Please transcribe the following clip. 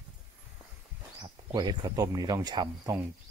ครับ กล้วยเฮ็ดข้าวต้มนี่ต้องฉ่ำต้อง